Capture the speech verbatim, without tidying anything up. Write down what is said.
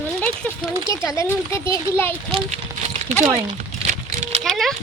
Phone দেখছো, ফোনকে জলের মধ্যে দিয়ে দিলে আইফোন। কিছু হয়নি। কেন?